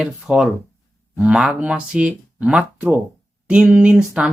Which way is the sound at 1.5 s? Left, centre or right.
Centre.